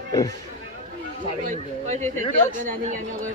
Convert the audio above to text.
Hoy sí sentí que una niña me.